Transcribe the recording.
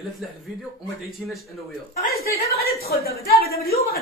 الا تلاح الفيديو وما دعيتيناش أنا وياك. غادي دابا غادي ندخل دابا اليوم.